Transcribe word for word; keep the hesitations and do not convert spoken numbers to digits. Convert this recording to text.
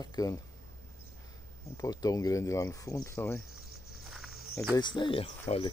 Bacana. Um portão grande lá no fundo também. Mas é isso daí, olha.